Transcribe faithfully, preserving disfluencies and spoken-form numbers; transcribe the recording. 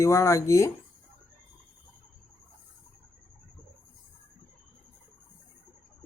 Lagi.